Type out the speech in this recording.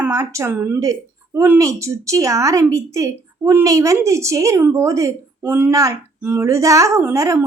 மாற்றம் உண்டு. உன்னை சுற்றி ஆரம்பித்து உன்னை வந்து சேரும்போது உன்னால் முழுதாக உணர.